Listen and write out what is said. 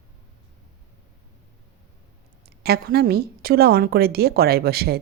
এখন আমি চুলা অন করে দিয়ে কড়াই বসাই।